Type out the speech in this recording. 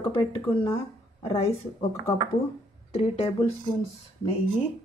ఉడకపెట్టుకున్న rice 1 cup, 3 tablespoons నెయ్యి.